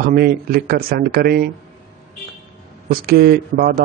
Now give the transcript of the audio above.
हमें लिखकर सेंड करें। उसके बाद।